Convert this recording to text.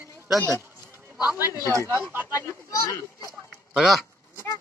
Jan, jan. Taka.